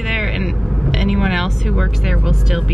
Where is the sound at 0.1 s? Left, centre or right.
Centre.